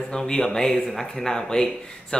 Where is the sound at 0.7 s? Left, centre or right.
Centre.